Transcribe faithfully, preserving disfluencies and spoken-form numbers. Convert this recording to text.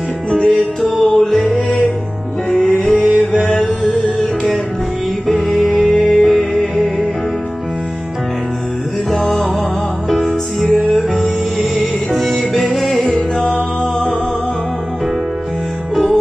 දෙතොලේ ලේවැල් කැඩිවේ ඇනලා සිරවී තිබේනා.